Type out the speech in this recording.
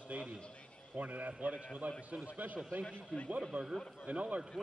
Stadium. Hornet Athletics would like to send a special thank you to Whataburger and all our